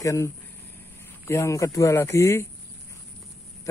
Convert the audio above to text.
Yang kedua lagi.